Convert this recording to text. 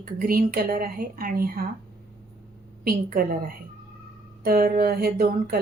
एक green colour आहे आणि हा पिंक कलर आहे. तर हे दोन कलर.